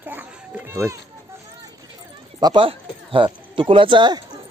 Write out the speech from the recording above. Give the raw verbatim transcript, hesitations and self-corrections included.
होय. बापा, हा, तू कुणाचा आहे?